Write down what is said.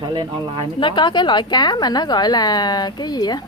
Phải lên online mới. Nó có cái loại cá mà nó gọi là cái gì á?